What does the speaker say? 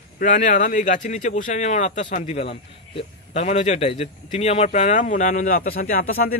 প্রাণে আরাম, এই গাছের নিচে বসে আমি আমার আত্মার শান্তি পেলাম। তার মানে হচ্ছে এটাই যে তিনি আমার প্রাণে আরাম, মনে আনন্দ, আত্মার শান্তি, আত্মার শান্তি।